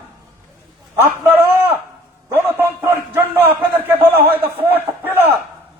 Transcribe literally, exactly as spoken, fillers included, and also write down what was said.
আপনারা গণতন্ত্রের জন্য আপনাদেরকে বলা হয় the fourth pillar.